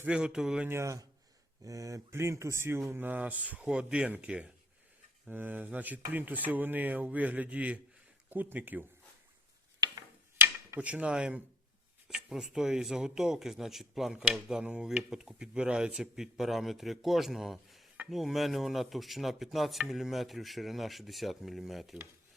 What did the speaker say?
Виготовлення плінтусів на сходинки. Значить, плінтуси вони у вигляді кутників. Починаємо з простої заготовки. Значить, планка в даному випадку підбирається під параметри кожного. Ну, у мене вона товщина 15 мм, ширина 60 мм.